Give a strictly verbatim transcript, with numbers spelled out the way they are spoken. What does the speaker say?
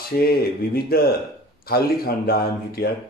පක්ෂයේ විවිධ කල්ලි කණ්ඩායම් හිටියත්.